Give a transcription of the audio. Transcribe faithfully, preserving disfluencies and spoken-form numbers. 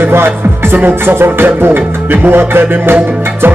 Vagues, ce mot qui sont sur le tempo, des mots après des mots.